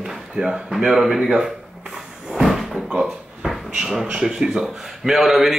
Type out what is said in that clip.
Ja, mehr oder weniger. Oh Gott, mein Schrank steht hier so. Mehr oder weniger.